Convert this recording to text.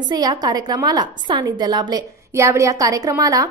या कार्यक्रमाला सानिध्य लाभले. यावेळी या कार्यक्रमाला.